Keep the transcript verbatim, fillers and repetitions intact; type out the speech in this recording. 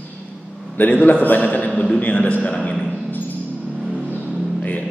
Dan itulah kebanyakan ilmu dunia yang ada sekarang ini. Iya.